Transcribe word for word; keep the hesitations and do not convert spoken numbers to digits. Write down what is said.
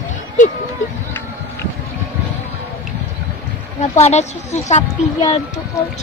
Kenapa ada susu sapinya untuk?